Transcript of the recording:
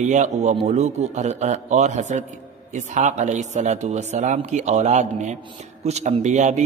व मुलूक, और हज़रत इसहाक़ अलैहिस्सलाम की औलाद में कुछ अम्बिया भी।